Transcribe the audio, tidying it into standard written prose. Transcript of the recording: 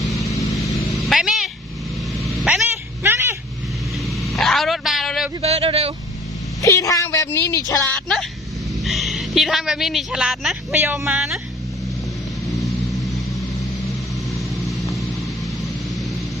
ไปแม่ ไปแม่ มาแม่ เอารถมาเร็วๆ พี่เบิร์ดเร็วๆ ที่ทางแบบนี้นี่ฉลาดนะ ที่ทางแบบนี้นี่ฉลาดนะ ไม่ยอมมานะ